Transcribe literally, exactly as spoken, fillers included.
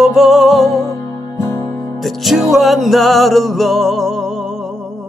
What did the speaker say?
That you are not alone.